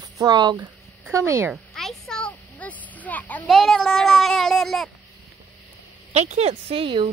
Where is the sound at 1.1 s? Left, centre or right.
Right.